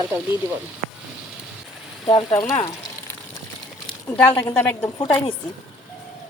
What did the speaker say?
ডালটাও দিয়ে দিব আমি। ডালটাও না, ডালটা কিন্তু আমি একদম ফুটাই নিছি।